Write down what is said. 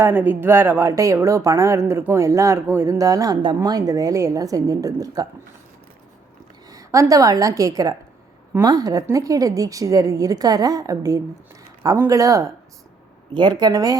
வித்வார், அவள்கிட்ட எவ்வளோ பணம் இருந்திருக்கும், எல்லாம் இருக்கும், இருந்தாலும் அந்த அம்மா இந்த வேலையெல்லாம் செஞ்சுட்டு இருந்திருக்கா. வந்தவாள்லாம் கேட்குறா, அம்மா ரத்னகேட தீட்சிதர் இருக்காரா அப்படின்னு. அவங்களோ ஏற்கனவே